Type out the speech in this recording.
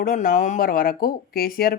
3 November వరకు కేసీఆర్.